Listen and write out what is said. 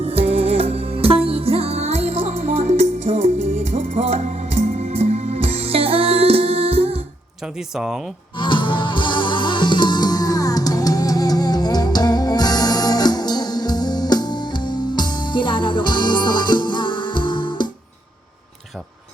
แฟนให้คลายมองมนโชคดีทุกคน เจอ ช่องที่ 2 ธิดาดาวดวงใหม่สวัสดีค่ะ นะครับ